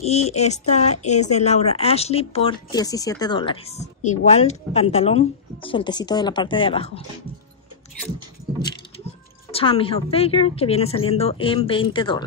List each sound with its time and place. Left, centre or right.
0.0 s speech: left
9.5 s speech: centre